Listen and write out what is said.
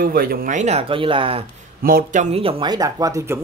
Về dòng máy là coi như là một trong những dòng máy đạt qua tiêu chuẩn.